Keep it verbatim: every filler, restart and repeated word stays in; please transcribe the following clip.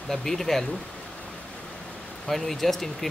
The bit value when we just increment.